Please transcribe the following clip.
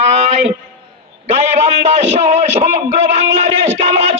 গাইবান্ধা সহ সমগ্র বাংলাদেশকে আমরা।